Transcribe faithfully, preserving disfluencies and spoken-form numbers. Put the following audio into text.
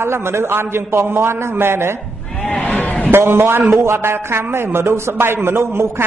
មនុស្សអន់ជាងពងមន់ណាមែនទេ? ពងមន់មូសអត់ដែលខំទេ មនុស្សស្បែកមនុស្សមូសខំ។